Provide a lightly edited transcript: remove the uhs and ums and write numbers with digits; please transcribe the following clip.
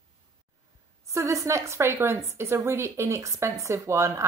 So this next fragrance is a really inexpensive one.